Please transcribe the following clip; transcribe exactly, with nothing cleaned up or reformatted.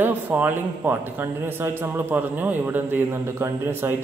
Falling part continuous ആയിട്ട് നമ്മൾ പറഞ്ഞു. ഇവിടെ എന്ത് ചെയ്യുന്നുണ്ട്? കണ്ടിന്യൂസ് ആയിട്ട്.